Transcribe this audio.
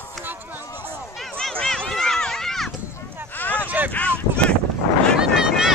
On the check.